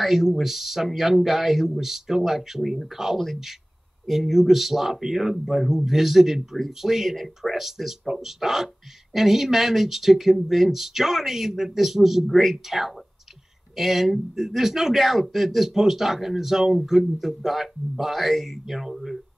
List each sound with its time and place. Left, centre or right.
0.0 s speech: centre